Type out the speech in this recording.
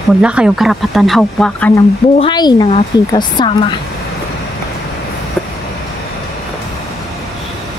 Wala kayong karapatan hawakan ng buhay ng aking kasama.